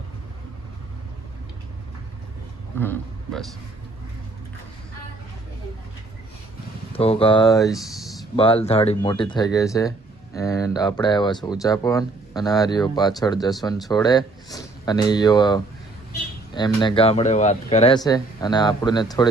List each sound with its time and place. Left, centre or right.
2.7 s a man's voice: centre
6.9 s speech: centre
7.7 s a sound: centre
8.4 s speech: centre